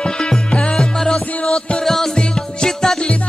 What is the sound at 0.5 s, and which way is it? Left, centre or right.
Music, centre.